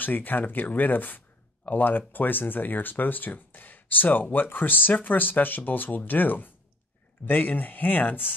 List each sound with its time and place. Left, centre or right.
0.0 s speech: left